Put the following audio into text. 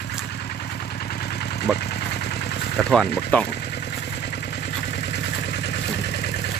บัก กระท่อนบักต้อง